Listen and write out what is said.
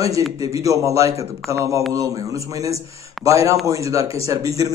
Öncelikle videoma like atıp kanalıma abone olmayı unutmayınız. Bayram boyunca da arkadaşlar bildirim